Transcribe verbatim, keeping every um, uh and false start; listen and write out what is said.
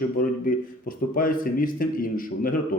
Боротьби поступається місцем іншому, не.